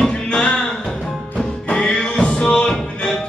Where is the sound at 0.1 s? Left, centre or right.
Left.